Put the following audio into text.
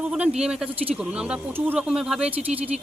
করুন, ডিএম এর কাছে চিঠি করুন। আমরা প্রচুর রকমের ভাবে চিঠি।